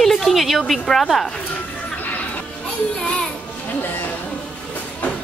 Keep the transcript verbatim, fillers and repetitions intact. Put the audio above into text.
Looking at your big brother. Hello. Hello.